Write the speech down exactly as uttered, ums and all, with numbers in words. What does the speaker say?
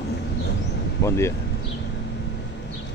Bon dia.